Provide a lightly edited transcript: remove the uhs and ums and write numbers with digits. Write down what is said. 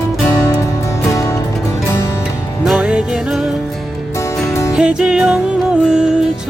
너에게 나 해질녘 노을.